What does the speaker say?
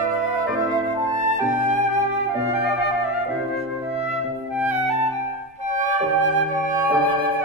(no speech)